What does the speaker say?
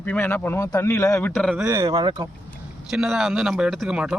எப்பயுமே என்ன பண்ணுவோம், தண்ணியில் விட்டுறது வழக்கம். சின்னதாக வந்து நம்ம எடுத்துக்க மாட்டோம்.